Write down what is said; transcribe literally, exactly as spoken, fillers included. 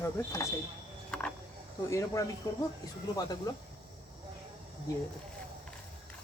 হবে এই সাইড। তো এর ওপর আমি কী করবো, এই শুকনো পাতাগুলো দিয়ে দেবো।